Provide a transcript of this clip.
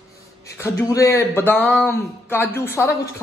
खजूरे, बादाम, काजू सारा कुछ।